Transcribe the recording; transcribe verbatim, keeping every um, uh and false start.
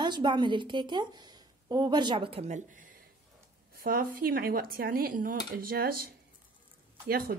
بعمل الكيكة وبرجع بكمل، ففي معي وقت يعني انه الدجاج ياخد.